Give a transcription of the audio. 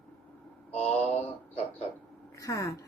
อ๋อครับครับ ค่ะ